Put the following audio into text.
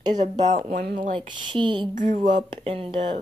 is about when, like, she grew up in the